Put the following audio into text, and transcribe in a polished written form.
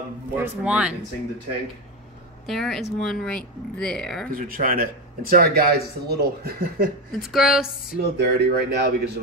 There's one. The tank. There is one right there. Because we're trying to, and sorry guys, it's a little, It's gross. It's a little dirty right now because of